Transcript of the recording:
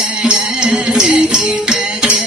(no speech)